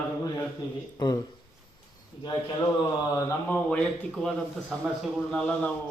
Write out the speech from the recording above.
ಹೇಳ್ತೀವಿ. ಈಗ ಕೆಲವು ನಮ್ಮ ವೈಯಕ್ತಿಕವಾದಂಥ ಸಮಸ್ಯೆಗಳನ್ನೆಲ್ಲ ನಾವು.